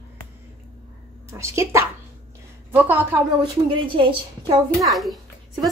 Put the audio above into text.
Acho que tá. Vou colocar o meu último ingrediente, que é o vinagre. Se